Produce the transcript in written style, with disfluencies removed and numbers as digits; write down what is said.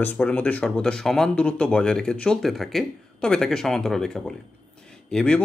পরস্পরের মধ্যে সর্বদা সমান দূরত্ব বজায় রেখে চলতে থাকে, তবে তাকে সমান্তরাল রেখা বলে। এবি এবং